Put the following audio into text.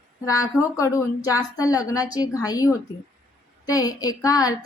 राघवकडून जास्त लग्नाची घाई होती. ते एका अर्थाने.